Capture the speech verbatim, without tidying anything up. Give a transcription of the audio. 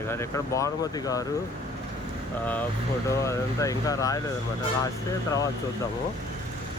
గారు ఇక్కడ భానుమతి గారు ఫోటో అదంతా ఇంకా రాయలేదన్నమాట. రాస్తే తర్వాత చూద్దాము.